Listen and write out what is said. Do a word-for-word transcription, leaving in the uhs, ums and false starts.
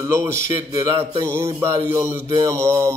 The lowest shit that I think anybody on this damn um.